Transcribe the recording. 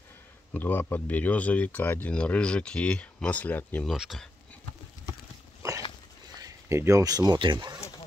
Два подберезовика, один рыжик и маслят немножко. Идем смотрим.